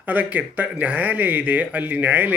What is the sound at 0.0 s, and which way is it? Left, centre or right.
Speech, right.